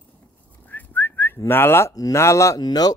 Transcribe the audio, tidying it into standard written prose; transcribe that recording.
Nala, Nala, no.